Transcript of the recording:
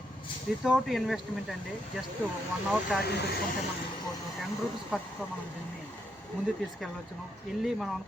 Without investment అండి. Just 1 hour charging పెట్టుకుంటే మనం వెళ్ళిపోవచ్చు. 10 రూపీస్ ఖర్చుతో మనం దీన్ని ముందు తీసుకెళ్ళవచ్చును. వెళ్ళి మనం.